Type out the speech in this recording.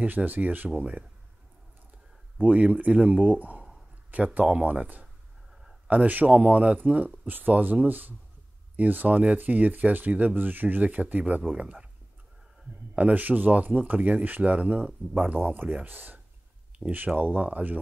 Hech narsaga erishib bo'lmaydi. Bu ilm, bu katta omonat. Ana shu omonatni ustozimiz insoniyatga yetkazishlikda biz uchun juda katta ibrat bo'lganlar. Ana shu zotni qilgan ishlarini bardavom qilyapsiz. Inshaalloh ajr.